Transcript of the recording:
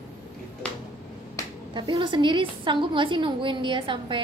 Gitu. Tapi lu sendiri sanggup gak sih nungguin dia sampai